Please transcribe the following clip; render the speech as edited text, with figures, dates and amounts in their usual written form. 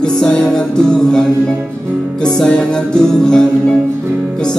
Kesayangan Tuhan, kesayangan Tuhan.